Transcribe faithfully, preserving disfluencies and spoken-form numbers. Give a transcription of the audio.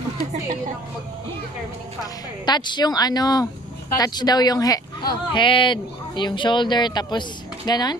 Kasi yun ang mag-determining factor eh. Touch yung ano, touch daw yung he- head, yung shoulder, tapos ganon.